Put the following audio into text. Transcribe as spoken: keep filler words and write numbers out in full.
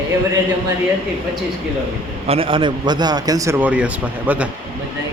Average અમારી હતી પચીસ કિલોમીટર. અને અને બધા કેન્સર વોરિયર્સ પાસે બધા? બધા.